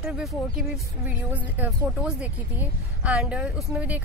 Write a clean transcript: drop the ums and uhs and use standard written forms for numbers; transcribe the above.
Before की भी videos, photos देखी थी एंड उसमें भी देखा।